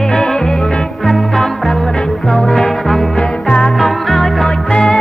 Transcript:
ខិតខំប្រឹងរៀនសូត្រ ខំធ្វើការកុំឲ្យខូចពេល។